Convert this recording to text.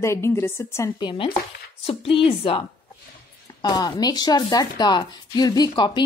The heading receipts and payments. So please make sure that you'll be copying.